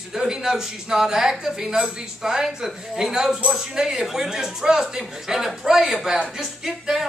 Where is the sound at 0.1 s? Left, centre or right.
Centre.